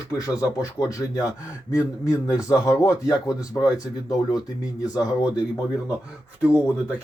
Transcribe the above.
Пише за пошкодження мінних загород, як вони збираються відновлювати мінні загороди, ймовірно, в тилу вони так.